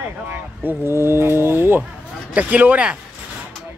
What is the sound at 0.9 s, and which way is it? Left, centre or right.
Speech, right.